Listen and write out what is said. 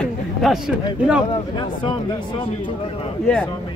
That's, you know. That psalm you're talking about. Yeah.